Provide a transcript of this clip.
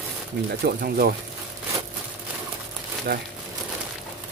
Mình đã trộn xong rồi. Đây.